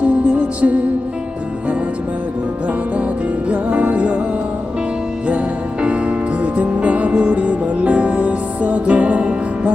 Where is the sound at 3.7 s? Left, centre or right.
Right.